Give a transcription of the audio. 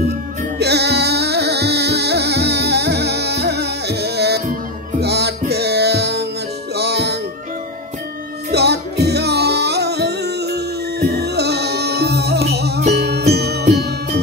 Kadang Sang Satya.